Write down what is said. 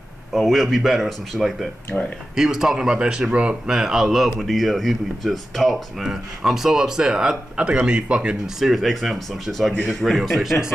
Or We'll Be Better or some shit like that. Right. He was talking about that shit, bro. Man, I love when DL Hughley just talks, man. I'm so upset. I think I need fucking Sirius XM or some shit so I get his radio station or